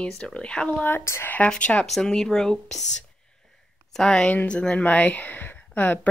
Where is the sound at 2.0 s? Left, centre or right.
Centre; by 6.1 s left.